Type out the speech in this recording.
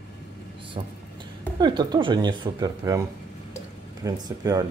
Все. Ну, это тоже не супер прям принципиально.